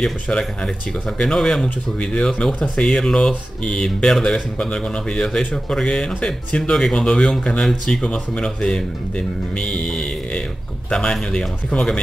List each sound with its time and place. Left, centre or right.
0.0 s speech: centre